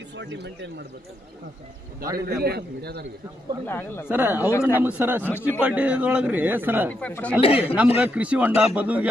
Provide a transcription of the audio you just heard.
ಸರ, ಅವರು ನಮಗೆ ಸರ 60-40 ಒಳಗ್ರಿ ಸರ. ಅಲ್ಲಿ ನಮ್ಗೆ ಕೃಷಿ ಹೊಂಡ ಬದುಗೆ.